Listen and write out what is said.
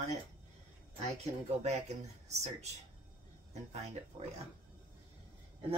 It, I can go back and search and find it for you. And